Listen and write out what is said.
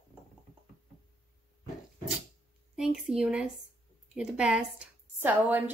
Thanks, Eunice. You're the best. So I'm